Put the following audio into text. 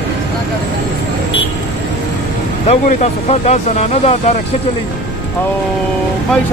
دا وګورئ تاسو ښه، دا زنانه ده، دا رکشه چلوي او ما.